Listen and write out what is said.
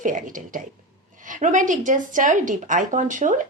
Fairy tale type. Romantic gesture, deep eye control.